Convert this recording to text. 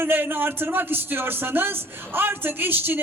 Gelirlerini artırmak istiyorsanız artık işçinin